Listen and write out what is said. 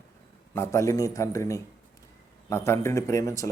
నా తల్లిని తండ్రిని, నా తండ్రిని ప్రేమించలేకపోయాను.